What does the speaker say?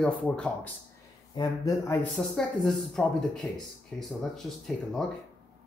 Or four cogs. And I suspect this is probably the case. Okay, so let's just take a look.